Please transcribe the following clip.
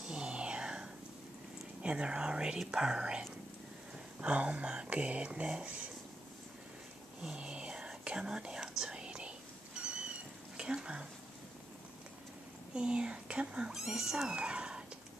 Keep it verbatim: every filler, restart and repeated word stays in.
Yeah. And they're already purring. Oh my goodness. Yeah, come on out, sweetie. Come on. Yeah, come on. It's all right.